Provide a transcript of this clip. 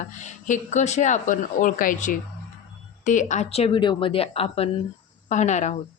हे कसे आपण ओळखायचे ते आजच्या व्हिडिओमध्ये आपण पाहणार आहोत.